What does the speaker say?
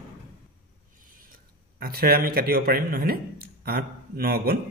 8েৰে আমি কাটিব পাৰিম, নহয়নে? 8 9 গুণ।